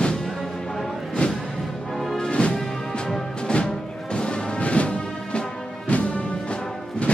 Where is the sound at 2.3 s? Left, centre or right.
Left.